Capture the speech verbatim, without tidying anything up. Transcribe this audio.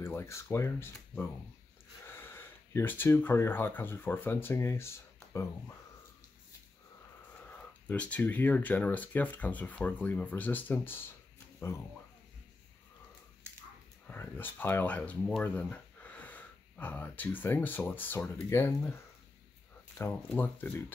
Like squares. Boom. Here's two. Courier Hawk comes before Fencing Ace. Boom. There's two here. Generous Gift comes before Gleam of Resistance. Boom. All right, this pile has more than uh, two things, so let's sort it again. Don't look to do.